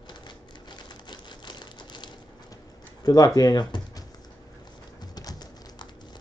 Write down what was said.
Good luck, Daniel.